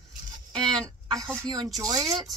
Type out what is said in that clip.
And I hope you enjoy it.